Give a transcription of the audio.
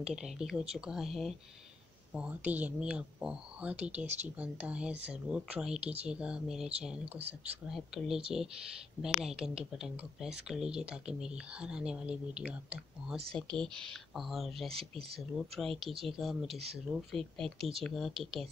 के रेडी हो चुका है। बहुत ही यम्मी और बहुत ही टेस्टी बनता है, ज़रूर ट्राई कीजिएगा। मेरे चैनल को सब्सक्राइब कर लीजिए, बेल आइकन के बटन को प्रेस कर लीजिए ताकि मेरी हर आने वाली वीडियो आप तक पहुंच सके। और रेसिपी ज़रूर ट्राई कीजिएगा, मुझे ज़रूर फीडबैक दीजिएगा कि कैसे।